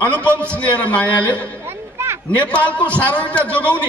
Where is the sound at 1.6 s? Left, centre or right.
Right.